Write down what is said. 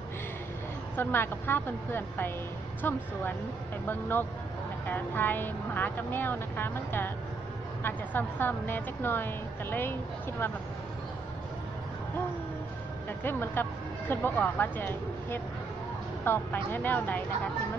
ส่วนมากก็พาเพื่อนๆไปชมสวนไปเบิ่งนกนะคะถ่ายหมากับแมวนะคะ มันก็ อาจจะซ้ำๆแหน่จักหน่อยก็เลยคิดว่าแบบ ก็คือเหมือนกับคิดบ่ออกว่าจะเฮ็ด ต่อไปในแนวใดนะคะที่มัน